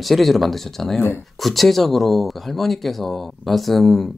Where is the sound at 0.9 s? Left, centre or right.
Left.